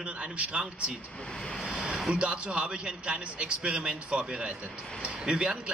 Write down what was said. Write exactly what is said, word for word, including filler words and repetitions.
An einem Strang zieht. Und dazu habe ich ein kleines Experiment vorbereitet. Wir werden